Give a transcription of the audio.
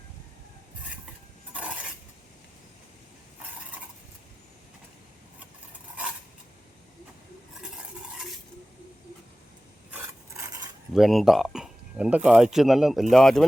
വെണ്ട കായ്ച്ച് നല്ല എല്ലാറ്റും.